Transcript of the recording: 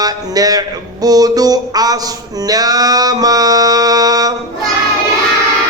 നഅ്ബുദു അസ്നാമാ.